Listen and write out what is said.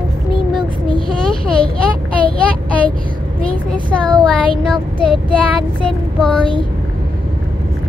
Move me, move me, hey, hey, hey, hey, hey, hey. Please me so I know the dancing boy.